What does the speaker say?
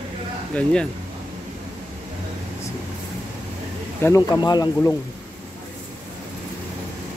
Ganyan. Ganun kamahal ang gulong.